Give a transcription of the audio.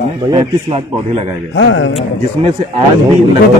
35 लाख पौधे लगाए गए, जिसमें से आज भी लगभग।